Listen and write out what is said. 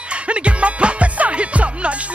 And to get my profits, I hit top notch.